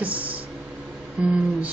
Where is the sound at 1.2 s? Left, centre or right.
Centre.